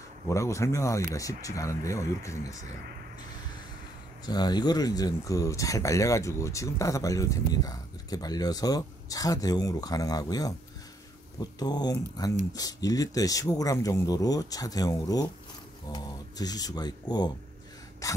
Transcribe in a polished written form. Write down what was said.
뭐라고 설명하기가 쉽지가 않은데요. 이렇게 생겼어요. 자, 이거를 이제 잘 말려가지고 지금 따서 말려도 됩니다. 그렇게 말려서 차 대용으로 가능하고요. 보통 한 1리터에 15g 정도로 차 대용으로 드실 수가 있고,